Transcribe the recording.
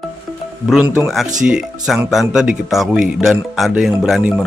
Beruntung aksi sang tante diketahui dan ada yang berani.